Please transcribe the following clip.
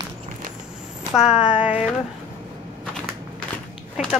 5. Picked up